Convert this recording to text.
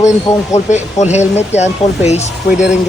Gawin pong full helmet yan, full face, pwede rin.